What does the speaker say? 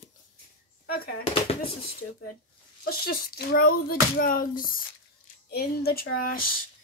Okay, this is stupid. Let's just throw the drugs in the trash.